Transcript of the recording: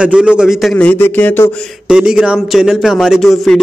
जो लोग अभी तक नहीं देखे हैं तो टेलीग्राम चैनल पे हमारे जो PDF।